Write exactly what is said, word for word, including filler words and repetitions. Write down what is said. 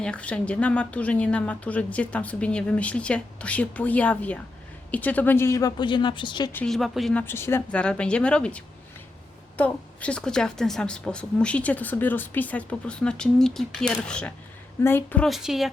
Wszędzie, na maturze, nie na maturze, gdzie tam sobie nie wymyślicie, to się pojawia. I czy to będzie liczba podzielna przez trzy, czy liczba podzielna przez siedem, zaraz będziemy robić. To wszystko działa w ten sam sposób. Musicie to sobie rozpisać po prostu na czynniki pierwsze. Najprościej jak.